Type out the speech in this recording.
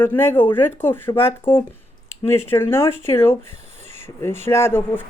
Użytku w przypadku nieszczelności lub śladów.